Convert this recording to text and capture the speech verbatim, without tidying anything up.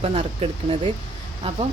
ഇപ്പം നറുക്കെടുക്കുന്നത്. അപ്പം.